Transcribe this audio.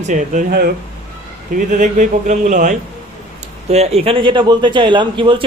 তো যাই হোক, টিভিতে দেখবে এই প্রোগ্রামগুলো হয়। তো এখানে যেটা বলতে চাইলাম, কি বলছে?